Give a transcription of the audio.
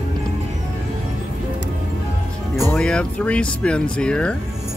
We only have 3 spins here.